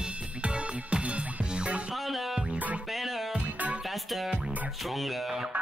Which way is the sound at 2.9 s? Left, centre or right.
Centre.